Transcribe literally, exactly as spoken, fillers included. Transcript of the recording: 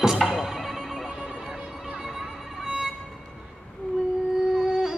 เมื่